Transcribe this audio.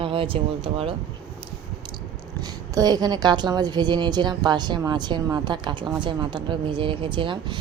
হয়েছে বলতে পারো। তো এখানে কাতলা মাছ ভেজে নিয়েছিলাম, পাশে মাছের মাথা, কাতলা মাছের মাথাটাও ভেজে রেখেছিলাম।